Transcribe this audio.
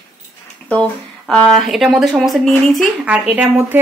তো এটার মধ্যে সমস্ত নিয়ে নিয়েছি। আর এটার মধ্যে।